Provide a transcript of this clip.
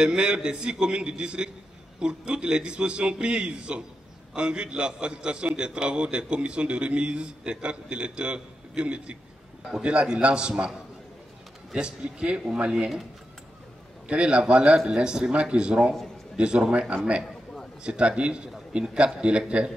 Les maires des 6 communes du district pour toutes les dispositions prises en vue de la facilitation des travaux des commissions de remise des cartes d'électeurs biométriques. Au-delà du lancement, d'expliquer aux Maliens quelle est la valeur de l'instrument qu'ils auront désormais en main, c'est-à-dire une carte d'électeur.